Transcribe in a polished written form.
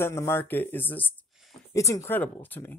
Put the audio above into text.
In the market is just, it's incredible to me.